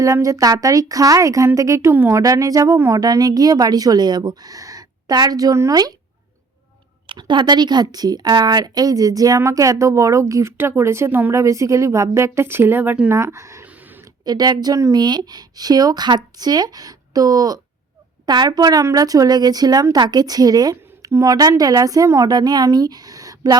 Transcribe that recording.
যে তাড়াতাড়ি খা, এখান থেকে একটু মডার্নে যাব, মডার্নে গিয়ে বাড়ি চলে যাব, তার জন্যই তাড়াতাড়ি খাচ্ছি। আর এই যে যে আমাকে এত বড় গিফটটা করেছে, তোমরা বেসিক্যালি ভাববে একটা ছেলে, বাট না, এটা একজন মেয়ে, সেও খাচ্ছে। তো তারপর আমরা চলে গেছিলাম তাকে ছেড়ে মডার্ন টেলার্সে। মডার্নে আমি ব্লাউজ।